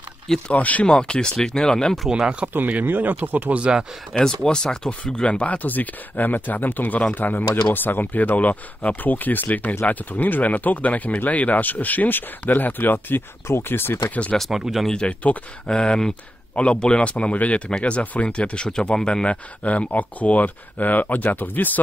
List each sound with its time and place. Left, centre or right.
0.5 s speech: left
0.8 s speech: centre
2.0 s speech: centre
2.8 s speech: right
3.5 s speech: right
4.2 s speech: centre; by 13.2 s left
13.5 s speech: left
14.5 s speech: centre
14.9 s speech: centre
19.2 s speech: left